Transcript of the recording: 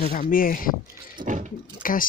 Lo cambié casi.